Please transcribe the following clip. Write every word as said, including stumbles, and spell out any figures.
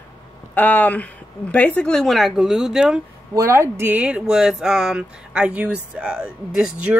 Um, basically when I glued them, what I did was um, I used uh, this jewelry.